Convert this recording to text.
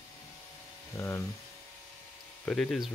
But it is